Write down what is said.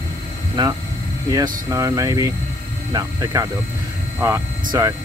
No. Yes, no, maybe. No, it can't do it. Alright, so